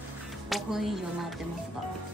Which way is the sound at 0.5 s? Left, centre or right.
Centre.